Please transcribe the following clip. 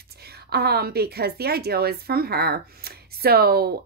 because the idea was from her. So